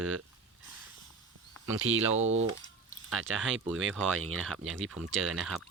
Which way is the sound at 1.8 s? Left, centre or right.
Right.